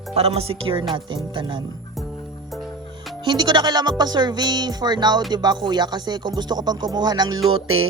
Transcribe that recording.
Para ma-secure natin tanan. Hindi ko na kailangan magpa-survey for now, 'di ba, kuya? Kasi kung gusto ko pang kumuha ng lote,